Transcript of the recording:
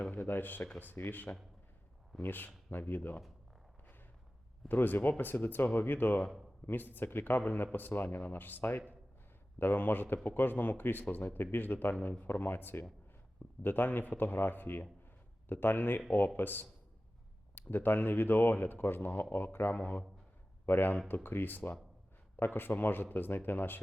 Виглядають ще красивіше, ніж на відео. Друзі, в описі до цього відео міститься клікабельне посилання на наш сайт, де ви можете по кожному кріслу знайти більш детальну інформацію, детальні фотографії, детальний опис, детальний відеоогляд кожного окремого варіанту крісла. Також ви можете знайти наші